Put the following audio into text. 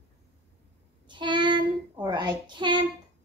Can or I can't.